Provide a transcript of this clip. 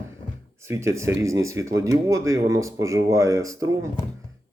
Світяться різні світлодіоди, воно споживає струм.